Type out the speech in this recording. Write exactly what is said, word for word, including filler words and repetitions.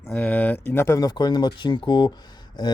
I na pewno w kolejnym odcinku.